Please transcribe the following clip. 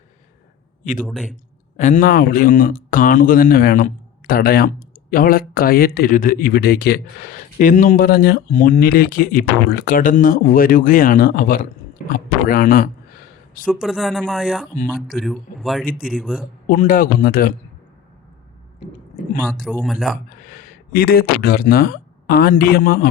ഇതോടെ എന്നാ അവളെ ഒന്ന് കാണുക തന്നെ വേണം, തടയാം, അവളെ കയറ്റരുത് ഇവിടേക്ക് എന്നും പറഞ്ഞ് മുന്നിലേക്ക് ഇപ്പോൾ കടന്നു വരികയാണ് അവർ. അപ്പോഴാണ് സുപ്രധാനമായ മറ്റൊരു വഴിത്തിരിവ് ഉണ്ടാകുന്നത്. മാത്രവുമല്ല, ഇതേ തുടർന്ന് ആൻറ്റിയമ്മ.